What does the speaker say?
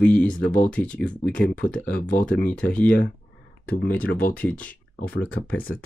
V is the voltage. If we can put a voltmeter here to measure the voltage of the capacitor.